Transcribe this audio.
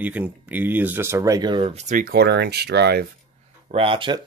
You use just a regular 3/4 inch drive ratchet.